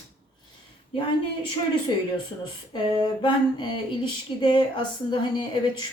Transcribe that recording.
Yani şöyle söylüyorsunuz. Ben ilişkide aslında hani evet.